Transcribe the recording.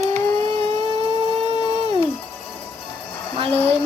มาเลย